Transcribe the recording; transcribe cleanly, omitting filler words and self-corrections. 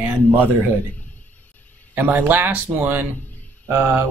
And motherhood. And my last one,